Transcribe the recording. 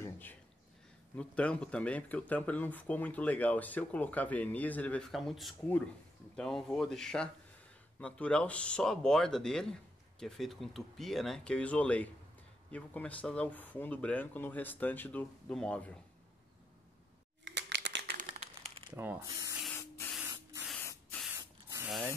Gente, no tampo também, porque o tampo ele não ficou muito legal. Se eu colocar verniz, ele vai ficar muito escuro. Então eu vou deixar natural só a borda dele, que é feito com tupia, né, que eu isolei. E eu vou começar a dar o fundo branco no restante do móvel. Então, ó. Vai.